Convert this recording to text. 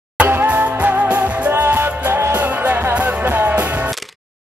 Blah, blah, blah, blah, blah, blah.